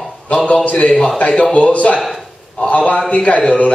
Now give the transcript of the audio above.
拢讲这个吼，台中无好选，哦，啊，我顶届就落来。